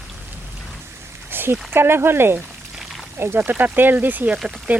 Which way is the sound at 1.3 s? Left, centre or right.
Right.